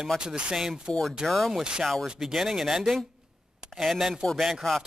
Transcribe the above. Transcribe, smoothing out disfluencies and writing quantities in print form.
And much of the same for Durham with showers beginning and ending. And then for Bancroft